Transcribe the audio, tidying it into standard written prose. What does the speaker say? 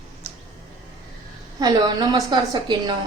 Hello, नमस्कार सखींनो.